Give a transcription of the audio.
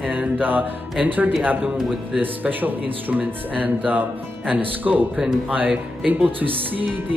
And enter the abdomen with the special instruments and a scope, and I able to see the